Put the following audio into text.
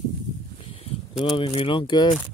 Toma mi milonka.